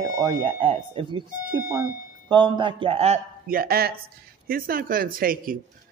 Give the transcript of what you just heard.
Or your ex. If you keep on going back your ex, he's not going to take you.